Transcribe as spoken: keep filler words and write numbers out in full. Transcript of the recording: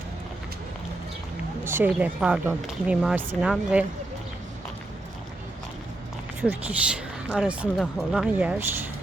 Şeyle pardon, Mimar Sinan ve Türk İş arasında olan yer.